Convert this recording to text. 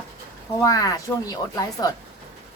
เพราะว่าช่วงนี้โอ๊ตไลฟ์สด